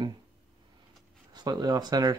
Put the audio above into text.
Slightly off-centered.